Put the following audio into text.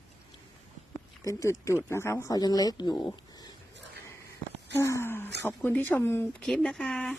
เป็นจุดๆนะคะเพราะเขายังเล็กอยู่ ขอบคุณที่ชมคลิปนะคะ